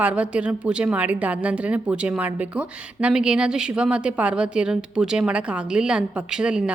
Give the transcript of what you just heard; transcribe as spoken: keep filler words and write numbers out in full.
ಪಾರ್ವತಿಯರನ್ನು ಪೂಜೆ ಮಾಡಿದ್ದಾದ ನಂತರನೇ ಪೂಜೆ ಮಾಡಬೇಕು. ನಮಗೇನಾದರೂ ಶಿವ ಮತ್ತು ಪಾರ್ವತಿಯರನ್ನು ಪೂಜೆ ಮಾಡೋಕ್ಕಾಗಲಿಲ್ಲ ಅಂದ ಪಕ್ಷದಲ್ಲಿ.